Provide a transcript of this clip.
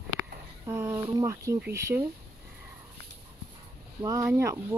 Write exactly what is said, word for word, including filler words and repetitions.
Uh, rumah kingfisher. Banyak.